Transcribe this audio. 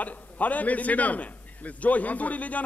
हर एक रिलीजन में जो हिंदू रिलीजन।